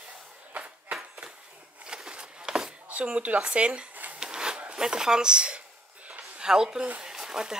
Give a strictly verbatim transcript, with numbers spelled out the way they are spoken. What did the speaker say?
Zo moeten we dat zijn. Met de fans helpen. Wat de